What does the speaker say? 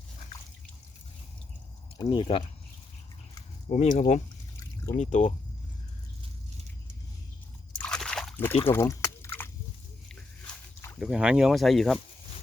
อันนี้ก็ บ่มีครับผม บ่มีตัว บ่ติดครับผม เดี๋ยวไปหาเหยื่อมาใส่อีกครับ